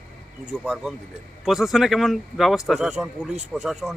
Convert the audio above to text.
পুজো পার্বণ দিবেন। প্রশাসনে কেমন ব্যবস্থা আছে? প্রশাসন, পুলিশ প্রশাসন।